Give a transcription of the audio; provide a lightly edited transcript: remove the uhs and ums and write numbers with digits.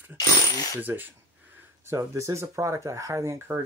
reposition. So this is a product I highly encourage.